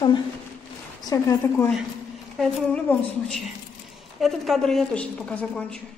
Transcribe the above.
Там всякое такое. Поэтому в любом случае, этот кадр я точно пока закончу.